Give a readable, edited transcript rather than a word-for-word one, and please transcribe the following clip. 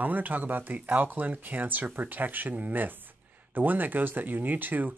I want to talk about the alkaline cancer protection myth, the one that goes that you need to